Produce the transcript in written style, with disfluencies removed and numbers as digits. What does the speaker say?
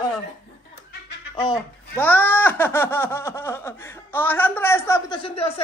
Oh. Wow! Oh, Sandra, esta habitacion de Jose.